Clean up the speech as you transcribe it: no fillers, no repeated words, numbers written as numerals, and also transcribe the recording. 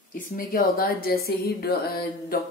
इसमें क्या होगा, जैसे ही डॉक्टर।